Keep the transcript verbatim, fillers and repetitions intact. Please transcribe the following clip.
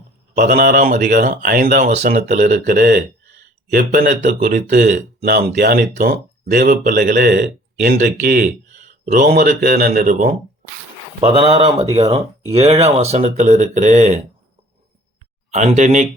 பதினாறாம் அதிகாரம் ஐந்தாம் வசனத்தில் இருக்கிற எப்பனத்தை குறித்து நாம் தியானித்தோம். தேவ பிள்ளைகளே, இன்றைக்கு ரோமருக்கு நிருபம் பதினாறாம் அதிகாரம் ஏழாம் வசனத்தில் இருக்கிற அண்டனிக்.